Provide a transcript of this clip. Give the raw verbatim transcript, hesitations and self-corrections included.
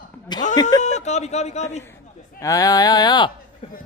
아, 까비 까비 까비. 야야야야.